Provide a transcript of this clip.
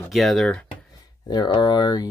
Together. There are